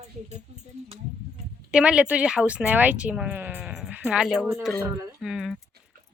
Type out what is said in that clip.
ते म्हणले तुझी हाऊस नाही व्हायची, मग आल्या उतरून.